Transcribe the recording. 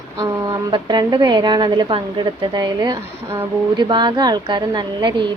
52 പേരാണ് അതിൽ പങ്കെടുത്തത്. അതിൽ ഭൂരിഭാഗം ആൾക്കാരും നല്ല രീതിയിൽ.